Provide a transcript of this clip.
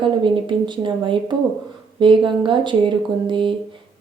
వినిపించిన వైపు వేగంగా చేరుకుంది.